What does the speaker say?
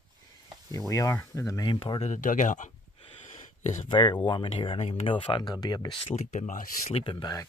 Here we are in the main part of the dugout. It's very warm in here. I don't even know if I'm going to be able to sleep in my sleeping bag.